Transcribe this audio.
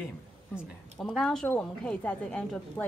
我们刚刚说，我们可以在这个 Android Play。